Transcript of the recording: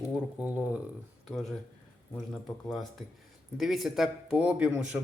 Куркулу теж можна покласти. Дивіться так по об'єму, щоб.